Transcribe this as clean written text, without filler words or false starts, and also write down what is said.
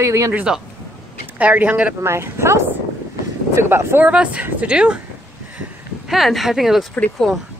You the end result. I already hung it up in my house. It took about 4 of us to do, and I think it looks pretty cool.